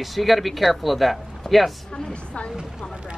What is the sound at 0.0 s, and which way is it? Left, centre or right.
Speech, centre.